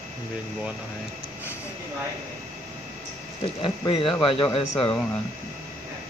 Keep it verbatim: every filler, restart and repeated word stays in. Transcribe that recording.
វិញមាន់អស់ហើយ ចុច F ពីរ ទៅបើយក Acer ហ្នឹង។